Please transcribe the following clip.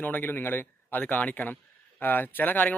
നിങ്ങൾ അത് കാണിക്കണം. ചില കാര്യങ്ങൾ.